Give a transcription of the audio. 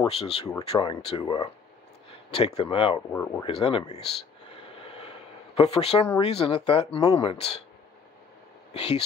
Forces who were trying to take them out were his enemies. But for some reason at that moment, he